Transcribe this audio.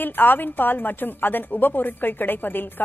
ஆவின் பால் மற்றும் அதன் உபபொருட்கள் கிடைப்பதில்.